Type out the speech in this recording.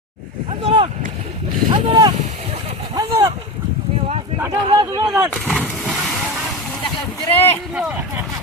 हात जोरात, हात जोरात, हात जोरात. काठावर जा, जोरात.